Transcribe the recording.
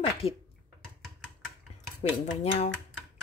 Và thịt quyện vào nhau.